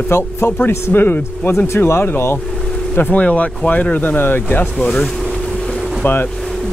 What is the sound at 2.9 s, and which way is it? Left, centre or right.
Speech, left.